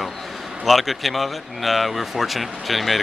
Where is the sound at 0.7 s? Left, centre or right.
Centre.